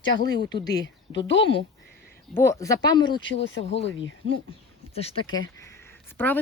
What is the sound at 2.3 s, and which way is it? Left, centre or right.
Speech, centre.